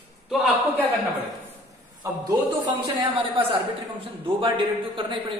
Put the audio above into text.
तो आपको क्या करना पड़ेगा, अब दो तो फंक्शन है हमारे पास, आर्बिट्रेरी फंक्शन, दो बार डेरिवेटिव करना ही पड़ेगा।